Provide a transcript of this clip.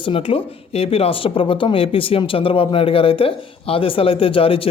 చేస్తున్నట్లు ఏపీ రాష్ట్ర ప్రభుత్వం, ఏపీ సీఎం చంద్రబాబు నాయుడు గారు అయితే ఆదేశాలు అయితే జారీ.